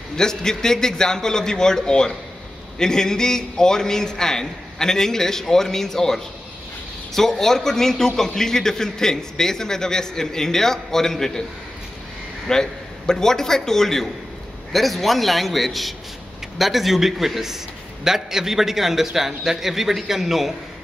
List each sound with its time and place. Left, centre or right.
0.1 s a man's voice: centre
12.4 s a man's voice: centre